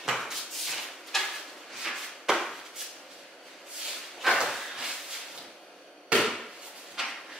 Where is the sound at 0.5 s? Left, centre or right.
Centre.